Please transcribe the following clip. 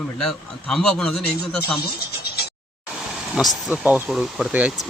म्हटलं थांबू आपण अजून 1-2 तास थांबू. मस्त पाऊस पडते गाईज.